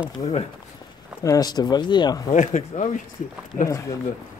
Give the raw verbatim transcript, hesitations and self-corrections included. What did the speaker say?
Ouais, ouais. Ah, je te vois venir. Ouais, ah oui, c'est- là tu viens de me.